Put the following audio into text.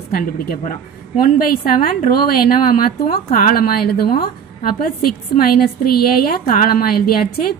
கண்டுபிடிக்க போகிறோம். 1/7 ரோவை என்னவா மாற்றுவோம்? காலமாக எழுதுவோம். அப்போ 6 - 3 ஏயை காலமாக எழுதியாச்சு.